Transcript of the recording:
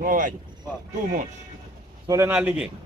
Suma waa ji, 2 months soo leen a liggéey.